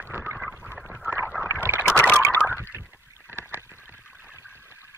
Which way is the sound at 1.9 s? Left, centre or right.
Centre.